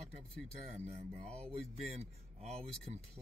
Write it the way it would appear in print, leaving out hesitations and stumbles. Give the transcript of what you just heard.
Up a few times now, but I always complain.